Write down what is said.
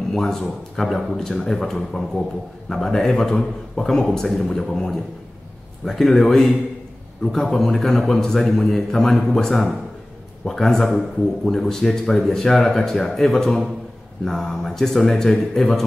Mwanzo kabla ya kurudi tena Everton kwa mkopo, na baada ya Everton wakaamua kumsajili moja kwa moja. Lakini leo hii Lukaku ameonekana kuwa mchezaji mwenye thamani kubwa sana, wakaanza ku negotiate pale biashara kati ya Everton na Manchester United. Everton.